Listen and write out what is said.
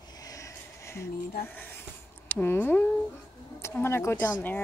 Mira. I'm gonna go down there.